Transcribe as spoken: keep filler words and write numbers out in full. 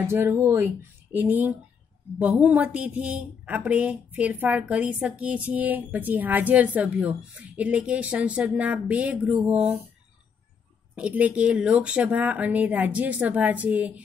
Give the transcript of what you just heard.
હાજર હોય એની બહુમતીથી આપણે ફેરફાર કરી શકીએ છીએ. પછી હાજર સભ્યો એટલે કે સંસદના બે ગૃહો, એટલે કે લોકસભા અને રાજ્યસભા છે.